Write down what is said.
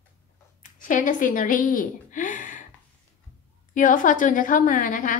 Change the scenery Wheel of Fortune จะเข้ามานะคะ